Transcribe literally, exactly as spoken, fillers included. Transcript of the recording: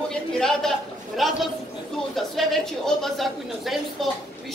Uvjeti rada razlog su za sve veći odlazak u inozemstvo.